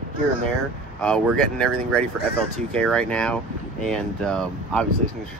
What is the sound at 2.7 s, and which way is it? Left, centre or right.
Speech, centre.